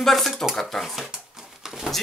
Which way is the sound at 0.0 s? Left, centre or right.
Centre.